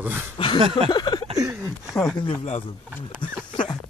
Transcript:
Nie wlazłem.